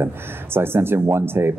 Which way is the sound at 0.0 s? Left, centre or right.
Right.